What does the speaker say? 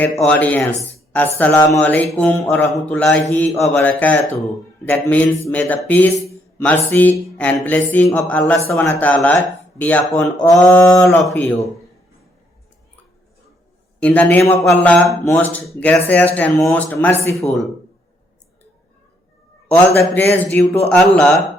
Audience, Assalamu alaikum wa rahmatullahi wa barakatuh. That means may the peace, mercy and blessing of Allah subhanahu wa ta'ala be upon all of you. In the name of Allah, most gracious and most merciful. All the praise due to Allah.